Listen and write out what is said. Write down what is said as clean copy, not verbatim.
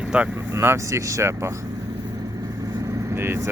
Так, на всіх щепах. Дивіться.